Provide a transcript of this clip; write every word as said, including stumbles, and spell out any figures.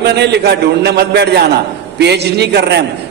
में नहीं लिखा, ढूंढने मत बैठ जाना, पीएचडी नहीं कर रहे हैं हम।